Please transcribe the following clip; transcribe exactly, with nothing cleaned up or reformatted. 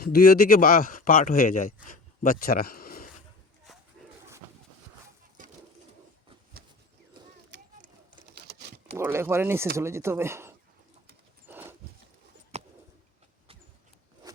দুই দিকে বা পার্ট হয়ে যায় বাচ্চারা। বললে একবারে নিচে চলে যেতে হবে।